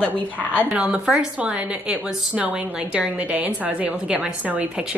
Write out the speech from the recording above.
that we've had. And on the first one, it was snowing like during the day, and so I was able to get my snowy picture.